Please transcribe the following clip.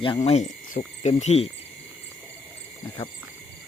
ยังไม่สุกเต็มที่ นะครับ